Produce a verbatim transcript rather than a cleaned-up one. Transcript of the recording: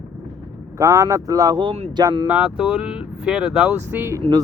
কানাত লাহুম জান্নাতুল ফেরদাউসি।